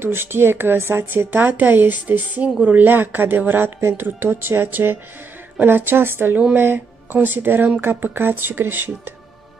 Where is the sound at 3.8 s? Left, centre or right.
Right.